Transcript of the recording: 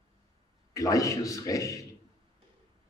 Gleiches Recht.